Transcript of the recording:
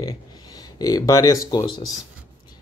varias cosas.